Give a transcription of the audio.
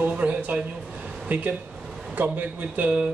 Overheads, I knew he can come back with.